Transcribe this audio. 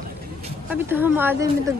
अभी तो हम आधे में तो।